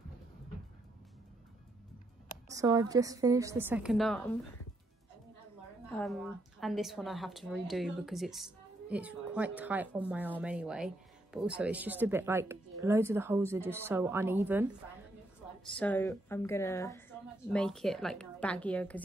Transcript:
So I've just finished the second arm, and this one I have to redo because it's quite tight on my arm anyway, but also it's just a bit like loads of the holes are just so uneven. So I'm gonna make it like baggier because